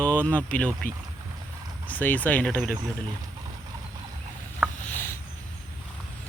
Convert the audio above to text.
ചോന്ന പിലോപ്പി size അതിന്റെ പിലോപ്പി കണ്ടില്ലേ.